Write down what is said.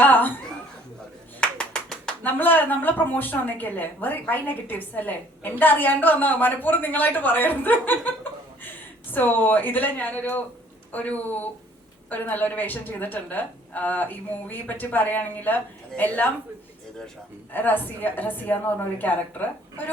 നമ്മള് promotion വന്നേക്കല്ലേ, Y negatives അല്ലേ? എന്റെ അറിയാണ്ട് വന്ന മനഃപൂർവ്വം നിങ്ങളായിട്ട് പറയരുത്. സോ ഇതില് ഞാനൊരു ഒരു ഒരു നല്ലൊരു വേഷം ചെയ്തിട്ടുണ്ട്. ഈ മൂവിയെ പറ്റി പറയുകയാണെങ്കിൽ എല്ലാം റസിയ എന്ന് പറഞ്ഞ ഒരു ക്യാരക്ടർ. ഒരു